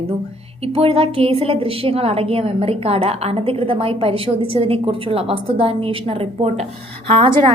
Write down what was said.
ഇപ്പോഴിതാ കേസിലെ ദൃശ്യങ്ങൾ അടങ്ങിയ മെമ്മറി കാർഡ് അനധികൃതമായി പരിശോധിച്ചതിനെക്കുറിച്ചുള്ള വസ്തുതാന്വേഷണ റിപ്പോർട്ട്.